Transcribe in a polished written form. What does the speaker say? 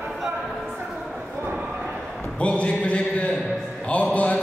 Бұл жекпе-жекті ауырту.